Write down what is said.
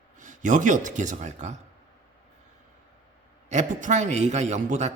여기 어떻게 해석할까? F'A가 0보다.